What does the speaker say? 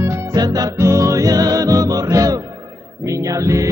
Zé Tartuiano morreu. Minha.